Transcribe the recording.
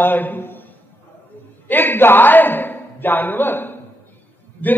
एक गाय है, जानवर।